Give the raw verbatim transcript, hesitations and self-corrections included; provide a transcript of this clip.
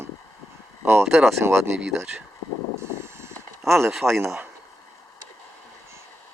O, teraz ją ładnie widać. Ale fajna.